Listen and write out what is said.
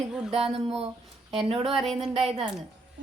ഗുഡാന്നുമ്മോ എന്നോട് പറയുന്നുണ്ടായതാണ്.